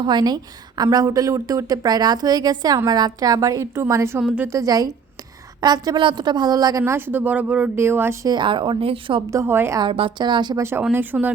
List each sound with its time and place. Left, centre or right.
0.0 s a woman's voice: right
0.8 s a woman's voice: right
6.8 s speech: right
7.8 s a woman's voice: right
8.4 s a woman's voice: right
9.3 s a woman's voice: right
9.8 s speech: right
10.6 s speech: right